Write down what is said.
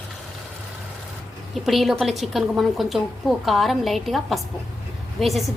ఇప్పుడు ఈ లోపల చికెన్కు మనం కొంచెం ఉప్పు, కారం, లైట్గా పసుపు వేసేసి.